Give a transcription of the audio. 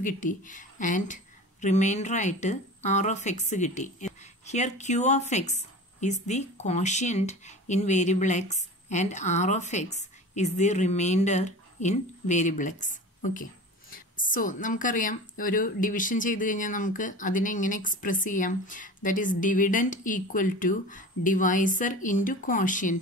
കിട്ടി and റിമൈൻഡറായിട്ട് R of X കിട്ടി. Here q of x is the quotient in variable x and r of x is the remainder in variable x. Okay, so നമുക്കറിയാം, ഒരു division ചെയ്ത് കഴിഞ്ഞാൽ നമുക്ക് അതിനെ എങ്ങനെ express ചെയ്യാം? That is, dividend equal to divisor into quotient.